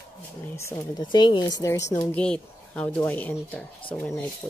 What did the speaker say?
Okay, so the thing is, there is no gate. How do I enter? So when I put